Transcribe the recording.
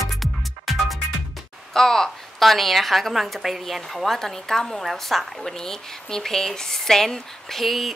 ก็ตอนนี้นะคะกำลังจะไปเรียน เพราะว่าตอนนี้9โมงแล้วสายวันนี้มี present.